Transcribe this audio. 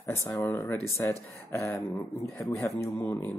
As I already said, we have new moon in